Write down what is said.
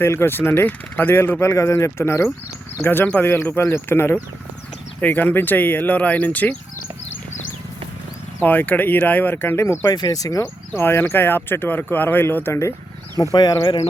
సేల్కి వచ్చిందండి. 10,000 రూపాయలు గజం చెప్తున్నారు. గజం 10,000 రూపాయలు చెప్తున్నారు. ఈ కనిపించే ఈ ఎల్లో రాయి నుంచి ఇక్కడ ఈ రాయి వరకు అండి 30 ఫేసింగ్, వెనక యాప్ చెట్టు వరకు 60 లోతు అండి. 30 60.